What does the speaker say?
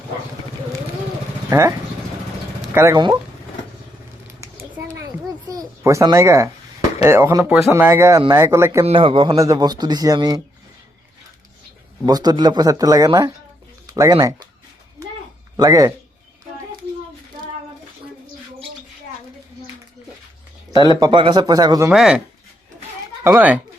হ্যাঁ, কারে কমু? পয়সা নাই গা। এই ওখানে পয়সা নাই গা, নাই কলে কেমনে হবে? ওখানে যে বস্তু দিছি আমি, বস্তু দিলে পয়সা দিতে লাগে না? লাগে নাই? লাগে। তাহলে পাপার কাছে পয়সা খুঁজুম, হ্যাঁ, হবে নাই?